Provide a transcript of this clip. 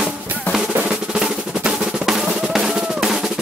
(no speech)